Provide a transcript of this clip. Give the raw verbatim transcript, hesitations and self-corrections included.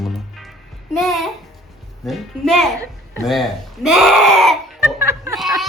Bunu. M. Ne? M. M. M.